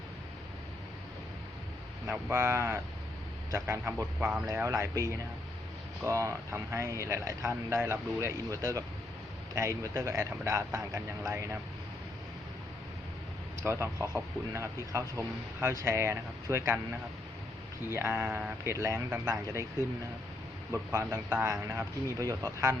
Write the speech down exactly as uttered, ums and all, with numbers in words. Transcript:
นับว่า จากการทำบทความแล้วหลายปีนะครับ ก็ทำให้หลาย ๆ ท่านได้รับรู้และอินเวอร์เตอร์กับ แอร์อินเวอร์เตอร์กับแอร์ธรรมดาต่างกันอย่างไรนะครับ ก็ต้องขอขอบคุณนะครับที่เข้าชมเข้าแชร์นะครับ ช่วยกันนะครับ พี อาร์ เพจ rank ต่างๆ จะได้ขึ้นนะครับ บทความต่างๆนะครับ ที่มีประโยชน์ต่อท่าน